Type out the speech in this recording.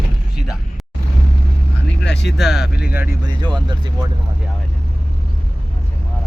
સીધા. આ નીકળ્યા સીધા. પેલી ગાડી બધી જો અંદરથી બોર્ડરમાંથી આવે છે. આ છે.